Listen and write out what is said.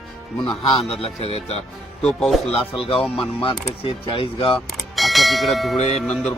म्हणून हा अंदाज लक्षात घ्यायचा. तो पाऊस लासलगाव, मनमाड तसेच चाळीसगाव, असा तिकडे धुळे, नंदुरबार.